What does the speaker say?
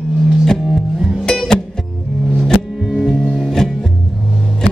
(no speech)